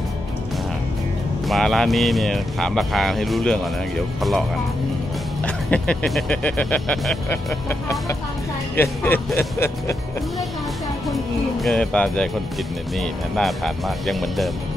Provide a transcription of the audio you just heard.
นะฮะ มาร้านนี้เนี่ยถามราคาให้รู้เรื่องก่อนนะเดี๋ยวทะเลาะกัน ราคาก็ตามใจ ไม่ได้ตามใจคนกิน ก็ตามใจคนกินเนี่ยนี่นะน่าทานมากยังเหมือนเดิม